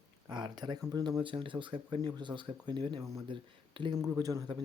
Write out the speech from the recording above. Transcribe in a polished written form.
আর যারা এখন পর্যন্ত আমাদের চ্যানেলটি সাবস্ক্রাইব করেননি, অবশ্যই সাবস্ক্রাইব করে নেবেন এবং আমাদের টেলিগ্রাম গ্রুপে জয়েন হতে পারেন।